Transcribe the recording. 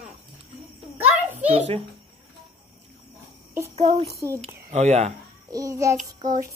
Juicy? It's go seed. Oh yeah. Is that go?